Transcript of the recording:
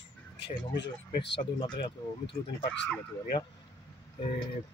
Και νομίζω παίκτης σαν τον Ανδρέα το Μήτρου δεν υπάρχει στην κατηγορία.